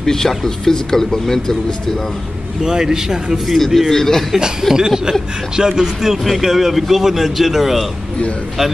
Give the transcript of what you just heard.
Be shackled physically, but mentally we still are. Boy, the shackle feel there. Shackle still feel we have a governor general. Yeah. And